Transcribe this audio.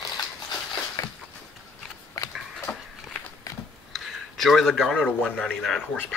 Joey Logano to 199, Horsepower.